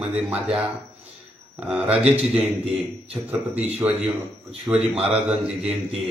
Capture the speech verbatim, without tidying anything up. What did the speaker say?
म्हणजे माझ्या अं, राजाची जयंती आहे, छत्रपती शिवाजी शिवाजी महाराजांची जयंती आहे.